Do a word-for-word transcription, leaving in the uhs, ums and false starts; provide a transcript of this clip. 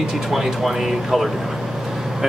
T twenty twenty color gamut.